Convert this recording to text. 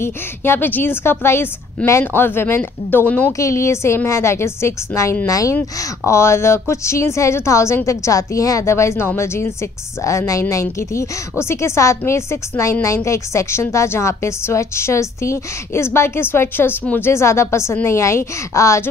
यहाँ पे जीन्स का प्राइस मेन और विमेन दोनों के लिए सेम है, that is 699। और कुछ जीन्स है जो 1000 तक जाती हैं, otherwise normal jeans 699 की थी। उसी के साथ में 699 का एक सेक्शन था जहाँ पे स्वेट शर्ट्स थी। इस बार की स्वेट शर्ट्स मुझे ज़्यादा पसंद नहीं आई। जो।